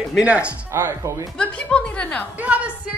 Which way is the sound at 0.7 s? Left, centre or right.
Right.